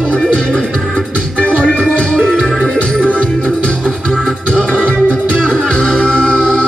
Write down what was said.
꼴꼴.